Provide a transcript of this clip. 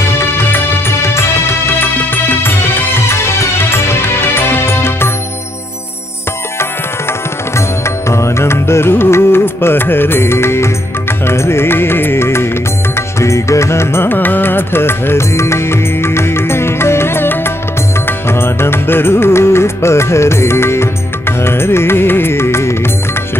ആനന്ദരൂപ ഹരേ ഹരേ ശ്രീഗണനാഥ ഹരേ. ആനന്ദരൂപ ഹരേ ഹരേ.